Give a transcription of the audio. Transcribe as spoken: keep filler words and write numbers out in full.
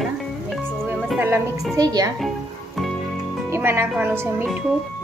Mix. હવે મસાલા mix થઈ ગયા. એમાં નાખવાનું છે મીઠું.